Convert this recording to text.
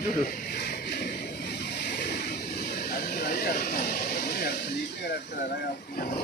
చూడు.